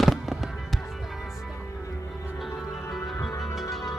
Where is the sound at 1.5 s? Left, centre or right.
Left.